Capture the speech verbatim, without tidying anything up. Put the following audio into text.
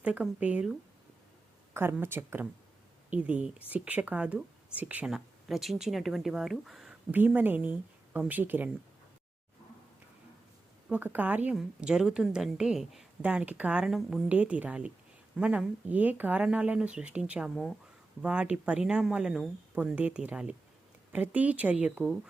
పుస్తకం పేరు కర్మచక్రం. ఇది శిక్ష కాదు, శిక్షణ. రచించినటువంటి వారు భీమనేని వంశీకిరణ్. ఒక కార్యం జరుగుతుందంటే దానికి కారణం ఉండే తీరాలి. మనం ఏ కారణాలను సృష్టించామో వాటి పరిణామాలను పొందే తీరాలి. ప్రతి చర్యకు.